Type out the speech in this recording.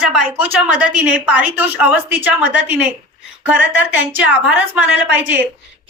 बायकोच्या मदतीने, पारितोष अवस्थीच्या मदतीने, खरं तर त्यांचे आभारच मानायला पाहिजे.